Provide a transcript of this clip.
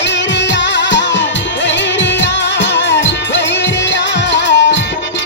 ವೈರಿಯ, ವೈರಿಯ, ವೈರಿಯ.